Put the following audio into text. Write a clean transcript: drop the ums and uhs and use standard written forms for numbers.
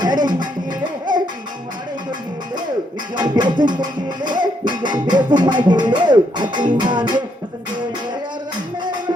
பேசும் மகிழே, நீயும் பேசும் மகிழே, அத்திமானே.